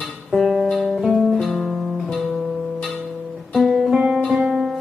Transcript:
(no speech)